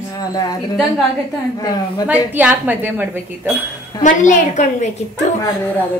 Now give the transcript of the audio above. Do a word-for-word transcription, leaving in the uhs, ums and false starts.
ಅಲ್ಲ, ಇದ್ದಂಗ ಆಗತ್ತಾ ಅಂತ. ಮತ್ತೆ ಯಾಕೆ ಮದ್ವೆ ಮಾಡ್ಬೇಕಿತ್ತು? ಮನೇಲೇ ಇಟ್ಕೊಂಡ್ಬೇಕಿತ್ತು. ಮಾಡಿದ್ರೆ.